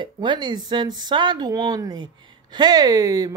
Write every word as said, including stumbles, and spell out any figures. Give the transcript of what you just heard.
When he send sad warning, hey.